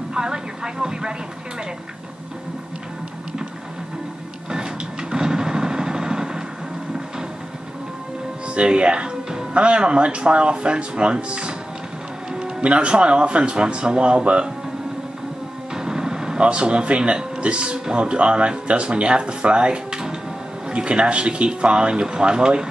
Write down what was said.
Pilot, your Titan will be ready in 2 minutes. So yeah. I mean, I might try offense once. I mean, I'll try offense once in a while, but also one thing that this world automatic does, when you have the flag, you can actually keep firing your primary.